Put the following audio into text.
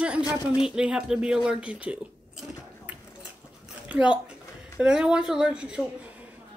Certain type of meat they have to be allergic to. So, if anyone's allergic to.